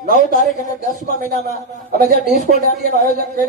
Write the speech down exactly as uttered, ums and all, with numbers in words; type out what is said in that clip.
નવ તારીખ અને દસમા મહિનામાં અમે જે ડિસ્કો દાંડિયાનું આયોજન કર્યું.